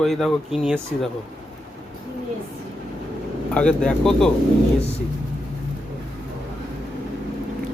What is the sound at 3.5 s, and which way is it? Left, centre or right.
Speech, centre.